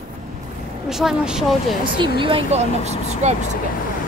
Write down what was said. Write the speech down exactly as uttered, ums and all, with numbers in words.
It's like my shoulders. And Stephen, you ain't got enough subscribers to get.